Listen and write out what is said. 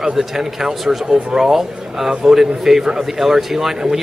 Of the 10 councillors overall voted in favor of the LRT line. And when you